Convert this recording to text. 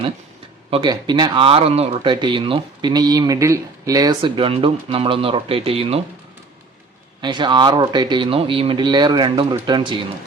Okay, പിന്നെ R ഒന്ന് rotate ചെയ്യുന്നു. പിന്നെ ഈ മിഡിൽ ലെയേഴ്സ് രണ്ടും നമ്മളൊന്ന് റൊട്ടേറ്റ് ചെയ്യുന്നു. അതിനുശേഷം ആർ റൊട്ടേറ്റ് ചെയ്യുന്നു. ഈ മിഡിൽ ലെയർ രണ്ടും റിട്ടേൺ ചെയ്യുന്നു.